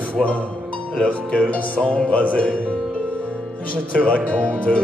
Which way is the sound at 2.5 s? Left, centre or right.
Left.